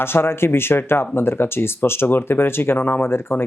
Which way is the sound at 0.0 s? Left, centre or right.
Left.